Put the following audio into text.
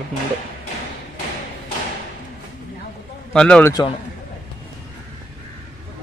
ഉണ്ട്. നല്ല വെളിച്ചമാണ്.